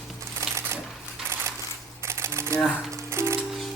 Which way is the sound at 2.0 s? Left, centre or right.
Right.